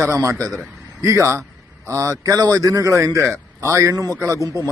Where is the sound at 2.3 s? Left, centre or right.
Right.